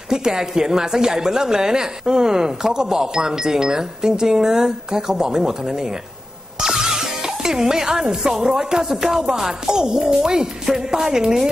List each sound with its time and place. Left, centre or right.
0.1 s a woman's voice: right
6.6 s music: right
7.5 s a woman's voice: right